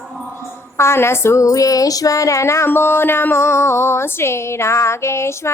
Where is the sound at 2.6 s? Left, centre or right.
Left.